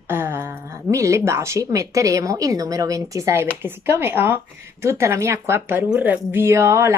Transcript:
Mille baci metteremo il numero 26, perché siccome ho tutta la mia acqua parure viola.